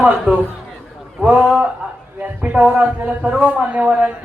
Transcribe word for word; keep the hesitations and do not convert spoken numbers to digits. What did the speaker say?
मानतो व व्यासपीठावर असलेल्या सर्व मान्यवरांचे.